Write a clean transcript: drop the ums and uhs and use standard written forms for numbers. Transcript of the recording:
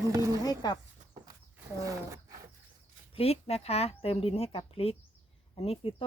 ดินให้กับ พริกนะคะ เติมดินให้กับพริก อันนี้คือต้น